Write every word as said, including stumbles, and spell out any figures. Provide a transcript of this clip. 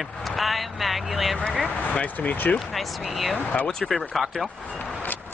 I'm Maggie Landberger. Nice to meet you. Nice to meet you. Uh, what's your favorite cocktail?